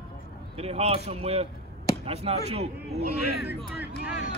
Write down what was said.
Hit it hard somewhere. That's not you.